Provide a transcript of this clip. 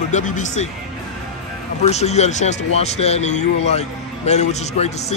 The WBC. I'm pretty sure you had a chance to watch that and you were like, man, it was just great to see.